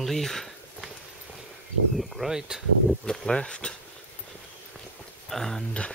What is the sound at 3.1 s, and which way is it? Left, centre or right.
Speech, centre.